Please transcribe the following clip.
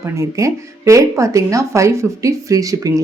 பண்ணியிருக்கேன். ரேட் பார்த்தீங்கன்னா 550 free shipping.